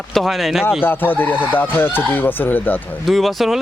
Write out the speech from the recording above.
তো হয় নাই নাকি? দাঁত হওয়া দেরি আছে, দাঁত হয় হচ্ছে 2 বছর হলে দাঁত হয়। 2 বছর হলে।